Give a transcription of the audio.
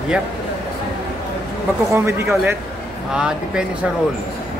Yep. Magko-comedy ka ulit? Depende sa role.